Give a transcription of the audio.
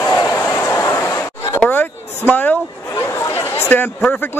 All right, smile. Stand perfectly.